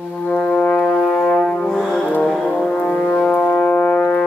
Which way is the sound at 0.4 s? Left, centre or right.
Centre.